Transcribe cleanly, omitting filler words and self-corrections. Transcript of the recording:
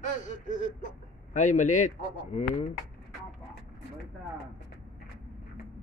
Ay, maliit. Opo. Mm. Opo. Bait ah.